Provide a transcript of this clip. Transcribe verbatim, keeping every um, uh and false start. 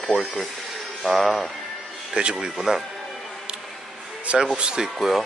Pork. 아, 돼지고기구나. 쌀국수도 있고요.